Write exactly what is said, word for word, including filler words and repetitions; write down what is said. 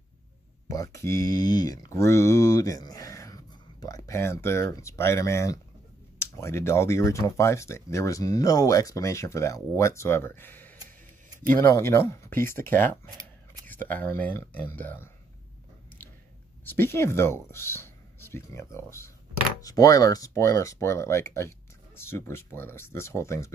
Bucky and Groot and Black Panther and Spider-Man. Why did all the original five stay? There was no explanation for that whatsoever. Even though, you know, peace to Cap, peace to Iron Man. And um, speaking of those, speaking of those, spoiler, spoiler, spoiler, like, I, super spoilers. This whole thing's been